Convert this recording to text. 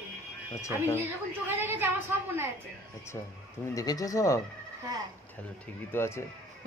আচ্ছা, আমি নিজে যখন চোখে দেখেছি আমার সব মনে আছে। আচ্ছা, তুমি দেখেছো সব? হ্যাঁ। তাহলে ঠিকই তো আছে।